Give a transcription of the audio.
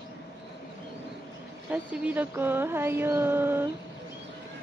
ハシビロコウおはよう。